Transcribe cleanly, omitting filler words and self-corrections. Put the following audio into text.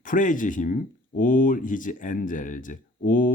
Praise him, all his angels,